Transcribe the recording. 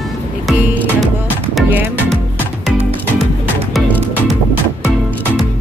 Iki apa? Yem.